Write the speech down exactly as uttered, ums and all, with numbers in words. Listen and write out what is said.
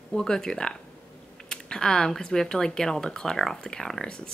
We'll go through that. Um, because we have to like get all the clutter off the counters and